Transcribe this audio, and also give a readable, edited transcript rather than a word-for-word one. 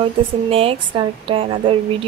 হইতেছে নেক্সট আরেকটা another video.